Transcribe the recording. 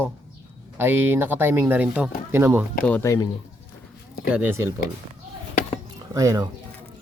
Ay naka-timing na rin to. Tingnan mo, to timing. Kaya yung cellphone. Ayan o.